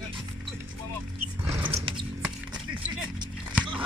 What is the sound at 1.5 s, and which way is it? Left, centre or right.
Music, centre.